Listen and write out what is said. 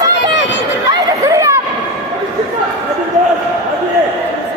Haydi yap. Hadi.